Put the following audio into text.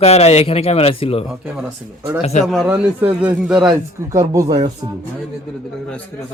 এখানে ক্যামেরা ছিল। ক্যামেরা ছিল। এটা ক্যামেরা নিচে যে রাইস কুকার বোঝাই আছিল। ধীরে ধীরে।